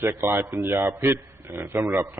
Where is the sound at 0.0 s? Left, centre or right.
Right.